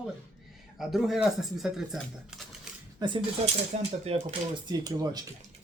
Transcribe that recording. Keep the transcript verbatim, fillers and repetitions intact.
А другий раз на сімдесят три цента. На сімдесят три цента то я купив ось ці кілочки.